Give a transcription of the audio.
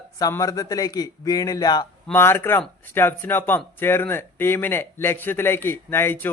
സമ്മർദ്ദത്തിലേക്ക് വീണില്ല. മാർക്രം സ്റ്റബ്സിനൊപ്പം ചേർന്ന് ടീമിനെ ലക്ഷ്യത്തിലേക്ക് നയിച്ചു.